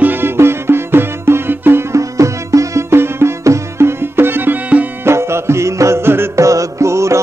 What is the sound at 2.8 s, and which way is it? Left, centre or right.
Music, right.